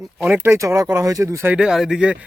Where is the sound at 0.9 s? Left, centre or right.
Right.